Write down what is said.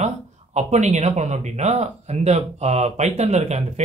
அப்போ நீங்கள் என்ன பண்ணணும் அப்படின்னா, அந்த பைத்தனில் இருக்க அந்த